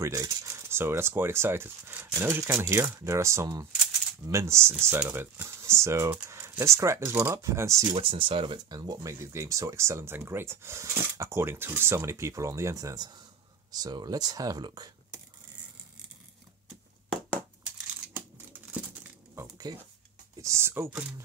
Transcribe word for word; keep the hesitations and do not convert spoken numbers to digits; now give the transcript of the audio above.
Date, so that's quite excited. And as you can hear, there are some mints inside of it. So let's crack this one up and see what's inside of it and what made this game so excellent and great, according to so many people on the internet. So let's have a look. Okay, it's open.